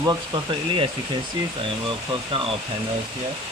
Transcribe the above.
Works perfectly, as you can see, and we'll close down our panels here.